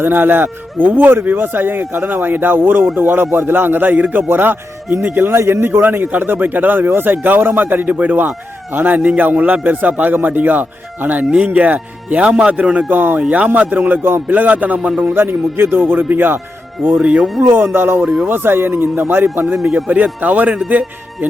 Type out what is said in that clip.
அதனால் ஒவ்வொரு விவசாயியும் இங்கே கடனை வாங்கிட்டா ஊரை விட்டு ஓட போகிறதுல அங்கே தான் இருக்க போகிறான். இன்றைக்கி இல்லைன்னா என்னைக்கு கூட நீங்கள் கடத்தை போய் கேட்டாலும் அந்த விவசாயி கௌரவமாக கட்டிட்டு போயிடுவான். ஆனால் நீங்கள் அவங்களெல்லாம் பெருசாக பார்க்க மாட்டீங்க. ஆனால் நீங்கள் ஏமாத்துறவனுக்கும் ஏமாத்துறவங்களுக்கும் பிள்ளைகாத்தனம் பண்ணுறவங்களுக்கு தான் நீங்கள் முக்கியத்துவம் கொடுப்பீங்க. ஒரு எவ்வளோ வந்தாலும் ஒரு விவசாயியை நீங்கள் இந்த மாதிரி பண்ணுறது மிகப்பெரிய தவறுன்றது.